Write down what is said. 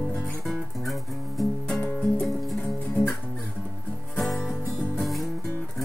(no speech)